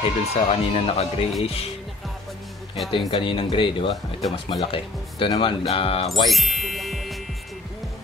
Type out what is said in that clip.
Dun sa kanina naka-grayish. Ito yung kaninang gray, di ba? Ito mas malaki. Ito naman, white.